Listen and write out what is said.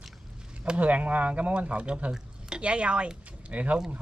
Út Thư ăn cái món bánh khọt cho Út Thư. Dạ rồi. Thì.